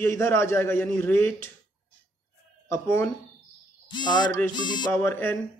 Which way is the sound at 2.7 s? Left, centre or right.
Centre.